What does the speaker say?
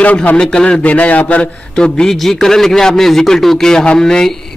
हमने कलर देना है यहाँ पर, तो BG colour लिखना है आपने is equal to के हमने।